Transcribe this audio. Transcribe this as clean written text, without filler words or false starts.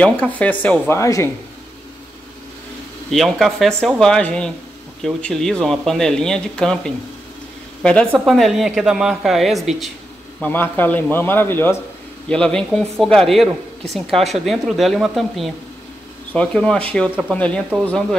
É um café selvagem. E é um café selvagem, hein? Porque eu utilizo uma panelinha de camping. Na verdade, essa panelinha aqui é da marca Esbit, uma marca alemã maravilhosa. E ela vem com um fogareiro que se encaixa dentro dela e uma tampinha. Só que eu não achei outra panelinha, estou usando